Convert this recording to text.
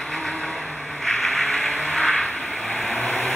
(no speech)